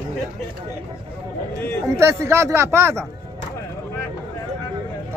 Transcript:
Como tem esse gado, lapada?